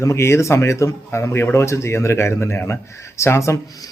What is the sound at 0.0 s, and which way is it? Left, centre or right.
A man's voice, left.